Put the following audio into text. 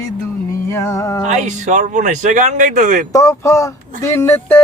দুনিয়া। আই সর্বনাশ, গান গাইতেছেন। तोहफा दिन।